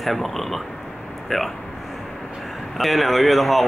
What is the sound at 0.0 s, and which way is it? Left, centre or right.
Speech, centre.